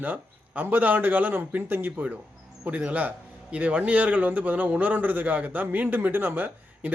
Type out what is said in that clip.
50 ஆண்டு காலம் நம்ம பின்தங்கி போயிடுவோம். புரியுதுங்களா? இதை வன்னியர்கள் வந்து பார்த்தீங்கன்னா உணருன்றதுக்காகத்தான் மீண்டும் மீண்டும் நம்ம இந்த